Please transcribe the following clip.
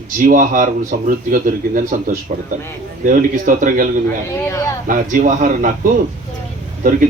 జీవాహారం సమృద్ధిగా దొరికిందని సంతోషపడతాడు. దేవునికి స్తోత్రం కలుగును. నా జీవాహారం నాకు దొరికింది.